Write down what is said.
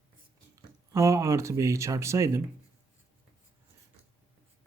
A artı B'yi çarpsaydım.